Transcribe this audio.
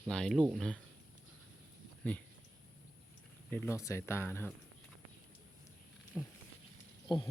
หลายลูกนะ นี่ เล็ดลอดสายตานะครับ โอ้โห